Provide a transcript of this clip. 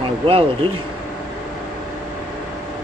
I welded.